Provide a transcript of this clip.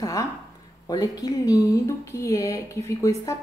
Tá? Olha que lindo que ficou esse tapete.